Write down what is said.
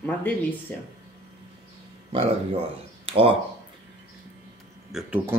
Uma delícia. Maravilhosa. Ó, eu tô com